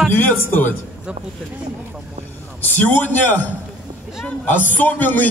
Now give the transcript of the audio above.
Приветствовать. Запутались, по-моему. Сегодня особенный.